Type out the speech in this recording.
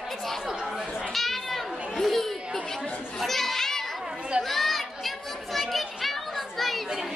It's Adam! Adam! Look, it looks like an elephant.